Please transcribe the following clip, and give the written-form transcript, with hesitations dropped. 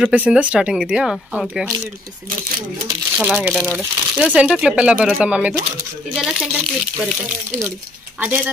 ರುಪೀಸಿಂದ starting ಇದೆಯಾ? Okay. 100 rupees. ಚೆನ್ನಾಗಿದೆ ನೋಡಿ. ಇದು ಸೆಂಟರ್ ಕ್ಲಿಪ್ ಎಲ್ಲ ಬರುತ್ತಾ ಮ್ಯಾಮ್ ಇದು? ಇದೆಲ್ಲ ಸೆಂಟರ್ ಕ್ಲಿಪ್ ಬರುತ್ತೆ. ಇಲ್ಲಿ ನೋಡಿ, ಅದೇ.